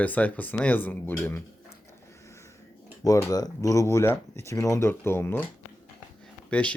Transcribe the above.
Sayfasına yazın Buğlem'in. Bu arada Duru Buğlem 2014 doğumlu. 5.